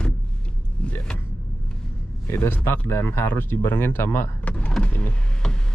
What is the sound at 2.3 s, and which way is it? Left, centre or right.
Speech, left.